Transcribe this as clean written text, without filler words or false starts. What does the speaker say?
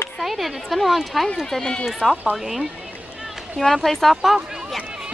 Excited. It's been a long time since I've been to a softball game. You want to play softball? Yeah.